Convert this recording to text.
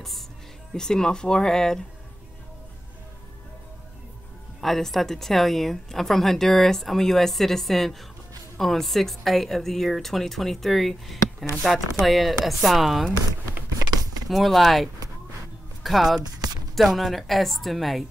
You see my forehead? I just thought to tell you, I'm from Honduras. I'm a U.S. citizen on 6/8 of the year 2023, and I thought to play a song more like called Don't Underestimate.